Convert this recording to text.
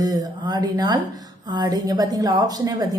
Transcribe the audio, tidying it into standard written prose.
ஆடினால் ஆடு. இங்க பாத்தீங்களா ஆப்ஷனே பாத்தீங்கன்னா.